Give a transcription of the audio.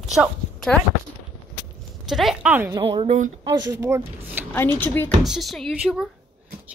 So, today, I don't even know what we're doing. I was just bored. I need to be a consistent YouTuber.